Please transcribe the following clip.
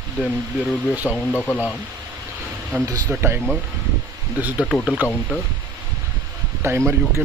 Then there will be a sound of alarm, and this is the timer. This is the total counter. Timer you can